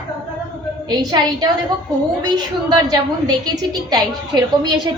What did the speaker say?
এই শাড়িটাও দেখো খুবই সুন্দর, যেমন দেখেছি ঠিক তাই সেরকমই এসেছে।